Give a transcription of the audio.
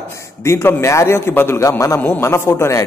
దీంట్లో మ్యారియోకి బదులుగా మనము మన ఫోటోని యాడ్